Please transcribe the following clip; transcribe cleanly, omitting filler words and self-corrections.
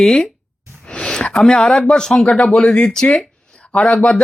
আমি আর একবার সংখ্যাটা বলে দিচ্ছি, আর একবার।